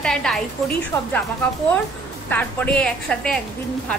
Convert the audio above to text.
Die করি সব জামা কাপড়, তারপরে একসাথে একদিন।